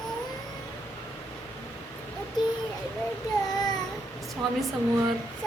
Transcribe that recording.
Swami Samarth.